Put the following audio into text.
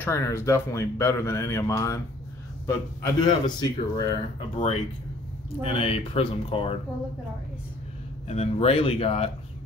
Trainer is definitely better than any of mine, but I do have a secret rare, a break, and a prism card. Well, look at ours. And then Raylee got